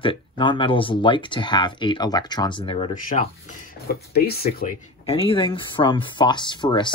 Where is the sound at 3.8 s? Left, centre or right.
Left.